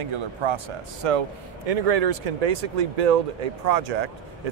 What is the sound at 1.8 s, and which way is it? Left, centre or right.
Speech, right.